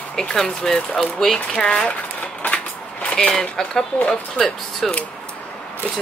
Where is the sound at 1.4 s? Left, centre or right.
Left.